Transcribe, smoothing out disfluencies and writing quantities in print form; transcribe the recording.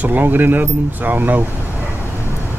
Longer than the other ones. I don't know.